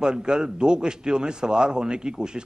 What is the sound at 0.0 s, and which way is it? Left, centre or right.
A man's voice, right.